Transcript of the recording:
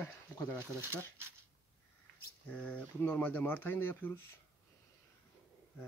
Bu kadar arkadaşlar. Bunu normalde Mart ayında yapıyoruz.